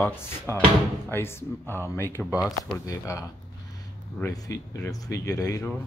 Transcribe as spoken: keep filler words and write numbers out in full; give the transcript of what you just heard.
Box, uh, ice uh, maker box for the uh, refri refrigerator.